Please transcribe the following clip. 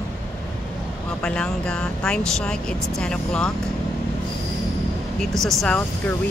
Mga palangga, time check, it's 10 o'clock. Dito sa South Korea.